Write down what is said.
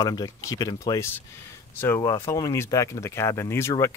To keep it in place. So following these back into the cabin, these are what